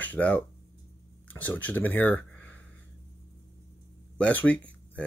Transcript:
It out. So it should have been here last week.